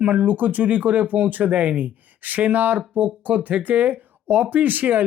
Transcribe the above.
মানে লুকোচুরি করে পৌঁছে দেয়নি, সেনার পক্ষ থেকে অফিসিয়ালি।